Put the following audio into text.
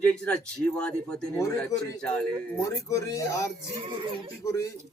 చేసిన జీవాధిపతి నిన్ను రక్షించాలి. ମରିକରି ଆର୍ ଜି କରି ଉଠିକରି।